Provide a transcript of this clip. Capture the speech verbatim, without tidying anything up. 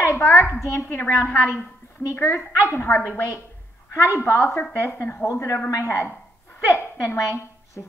I bark, dancing around Hattie's sneakers. I can hardly wait. Hattie balls her fist and holds it over my head. Sit, Fenway, she